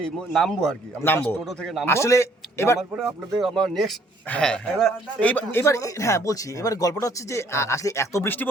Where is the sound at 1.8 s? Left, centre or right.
Left.